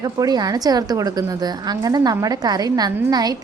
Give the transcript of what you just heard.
പൊടിയാണ് ചേർത്ത് കൊടുക്കുന്നത്. അങ്ങനെ നമ്മുടെ കറി നന്നായി.